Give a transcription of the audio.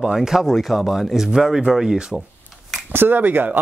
Cavalry carbine, is very, very useful. So there we go.